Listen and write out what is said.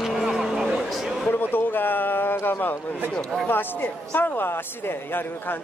これも動画がまあ、足で、パンは足でやる感じ。